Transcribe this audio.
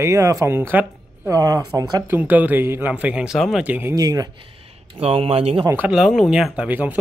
Phòng khách chung cư thì làm phiền hàng xóm là chuyện hiển nhiên rồi. Còn mà những cái phòng khách lớn luôn nha, tại vì công suất.